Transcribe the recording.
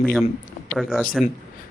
Prakashan.